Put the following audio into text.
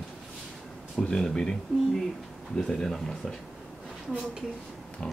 Who's doing the beading? Me. Just like that, massage. Oh, okay.